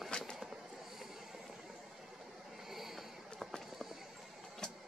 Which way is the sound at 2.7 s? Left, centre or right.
Centre.